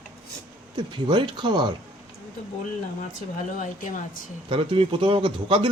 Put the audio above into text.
তো ফেভারিট খাবার। আমি তো বললাম আছে, ভালো আইটেম আছে। তাহলে তুমি প্রথমে আমাকে ধোকা দিলে।